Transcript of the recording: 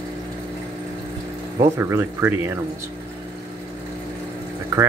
Both are really pretty animals. The crab